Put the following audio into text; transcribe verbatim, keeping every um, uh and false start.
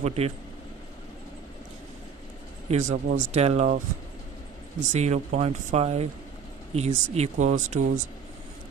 Put it is suppose del of zero point five is equals to.